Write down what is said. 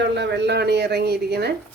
ഉള്ള വെള്ളമാണ് ഈ ഇറങ്ങിയിരിക്കുന്നത്.